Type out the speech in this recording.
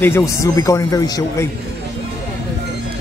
These horses will be gone in very shortly.